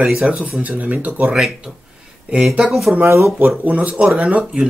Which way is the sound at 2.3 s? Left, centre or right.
Centre.